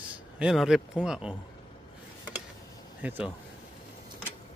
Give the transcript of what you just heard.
Ayan, oh, rep ko nga, oh. Ito.